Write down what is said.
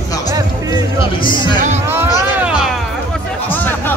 É filho. Homem sério. Ah, você fala.